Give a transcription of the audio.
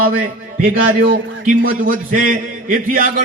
આવે, ભેગા રહ્યો, કિંમત વધશે. એથી આગળ.